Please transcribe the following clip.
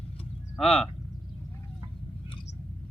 હા.